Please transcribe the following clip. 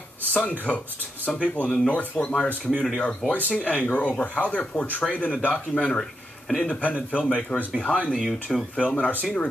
Suncoast. Some people in the North Fort Myers community are voicing anger over how they're portrayed in a documentary. An independent filmmaker is behind the YouTube film, and our senior